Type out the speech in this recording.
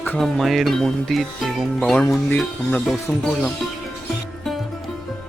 মায়ের মন্দির এবং বাবার মন্দির আমরা দর্শন করলাম।